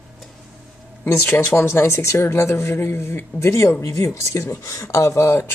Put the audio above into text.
Ms. Transformers 96 here, another video review, excuse me, of